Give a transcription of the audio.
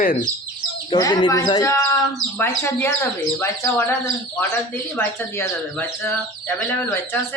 কেউ যদি নিতে চাই? বাচ্চা দেওয়া যাবে, বাচ্চা অর্ডার দিলে বাচ্চা দেওয়া যাবে, বাচ্চা অ্যাভেলেবেল বাচ্চা আছে।